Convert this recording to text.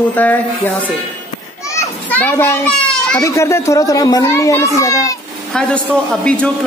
होता है यहाँ से। Bye bye. अभी करते हैं थोड़ा थोड़ा, मन नहीं आने से ज़्यादा। हाय दोस्तों, अभी जो।